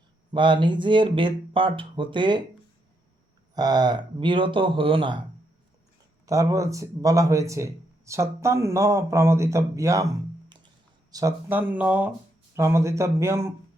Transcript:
বা নিজের বেদপাঠ হতে বিরত হইও না। তারপর বলা হয়েছে সত্যান্ন প্রমোদিতব্যাম, সত্যান্ন প্রমোদিতব্যম।